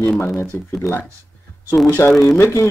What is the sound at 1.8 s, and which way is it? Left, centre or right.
Speech, centre.